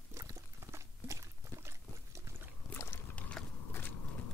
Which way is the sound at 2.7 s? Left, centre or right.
Left.